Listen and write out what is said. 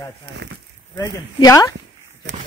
Reagan. Yeah?